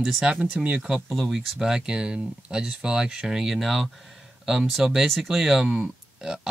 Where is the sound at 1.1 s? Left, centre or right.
Centre.